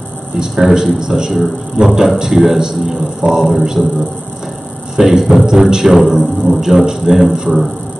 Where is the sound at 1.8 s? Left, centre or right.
Right.